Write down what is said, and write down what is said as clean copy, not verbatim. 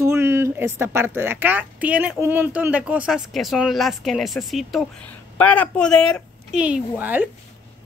Esta parte de acá tiene un montón de cosas que son las que necesito para poder igual.